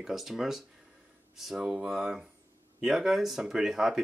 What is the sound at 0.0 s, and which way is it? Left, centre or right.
Speech, centre.